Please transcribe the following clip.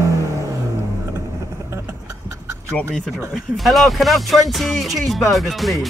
Do you want me to drive? Hello, can I have 20 cheeseburgers, please?